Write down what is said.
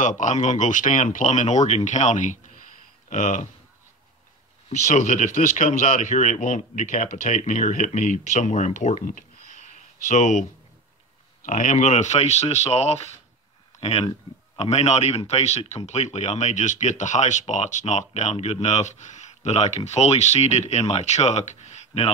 Up, I'm going to go stand plumb in Oregon County so that if this comes out of here, it won't decapitate me or hit me somewhere important. So I am going to face this off, and I may not even face it completely. I may just get the high spots knocked down good enough that I can fully seat it in my chuck. And then